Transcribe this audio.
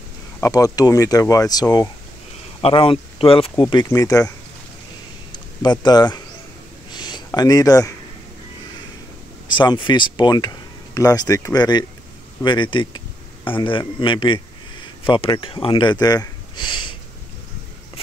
About 2 meter wide, so around 12 cubic meter. But I need some fish pond plastic, very, very thick, and maybe fabric under there.